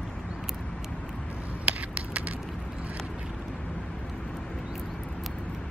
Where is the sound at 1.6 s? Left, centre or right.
Right.